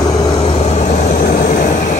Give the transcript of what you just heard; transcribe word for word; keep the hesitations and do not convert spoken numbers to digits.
(no speech)